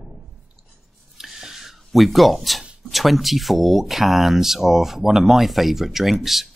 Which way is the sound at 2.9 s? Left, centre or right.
Centre.